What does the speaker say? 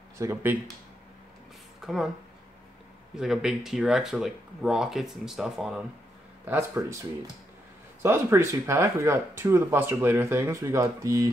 He's like a big, come on. He's like a big T-Rex with like rockets and stuff on him. That's pretty sweet. So that was a pretty sweet pack. We got two of the Buster Blader things. We got the